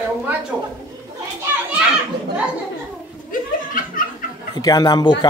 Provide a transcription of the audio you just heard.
Es un macho. ¿Y qué andan buscando?